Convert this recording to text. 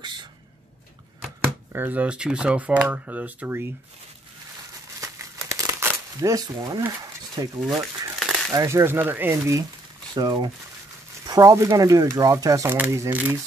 There's those two so far, or those three. This one, let's take a look. Actually, there's another Envy, so probably going to do a drop test on one of these Envies.